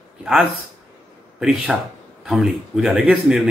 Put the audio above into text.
की आज परीक्षा थांबली, उद्या लगेच निर्णय.